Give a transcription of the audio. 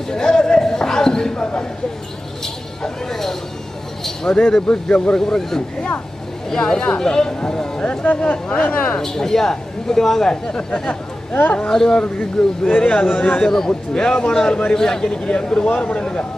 அதே ஐயா இங்கிட்டு வாங்க. வேகமான ஆள் மாதிரி போய் அங்கே நிக்கிறியா? இங்கிட்டு ஓரம் பண்ணுங்க.